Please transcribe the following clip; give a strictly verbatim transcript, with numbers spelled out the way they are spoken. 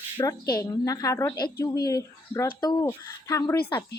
รถเก๋งนะคะ รถ เอส ยู วี รถตู้ ทางบริษัท